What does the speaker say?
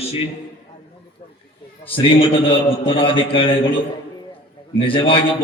ಶ್ರೀಮಠದ ಉತ್ತರಾಧಿಕಾರಿಗಳು ನಿಜವಾಗಿ.